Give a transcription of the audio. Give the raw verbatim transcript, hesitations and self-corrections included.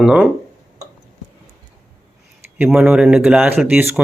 ఇవి మనం రెండు గ్లాసులు తీసుకుందాం.